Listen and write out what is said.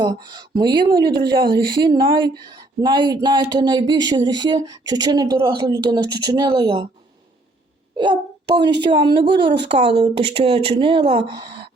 Мої милі друзі, гріхи знаєте, найбільші гріхи, що чинить доросла людина, що чинила я. Я повністю вам не буду розказувати, що я чинила.